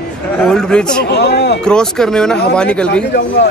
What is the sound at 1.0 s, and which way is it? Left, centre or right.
Speech, left.